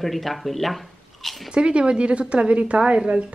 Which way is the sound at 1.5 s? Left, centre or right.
Right.